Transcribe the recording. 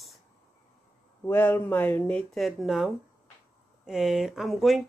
Well marinated now, and I'm going